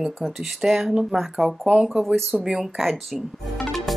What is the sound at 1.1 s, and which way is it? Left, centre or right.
Speech, centre.